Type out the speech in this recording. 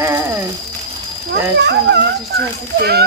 Giờ cho nó mà cho xí.